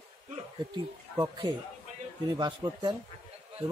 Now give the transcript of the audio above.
একটি কক্ষে তিনি বাস করতেন।